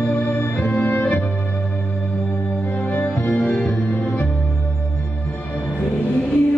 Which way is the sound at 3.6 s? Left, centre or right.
Left.